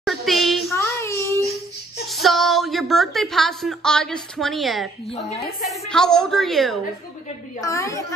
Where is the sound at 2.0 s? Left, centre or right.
Centre.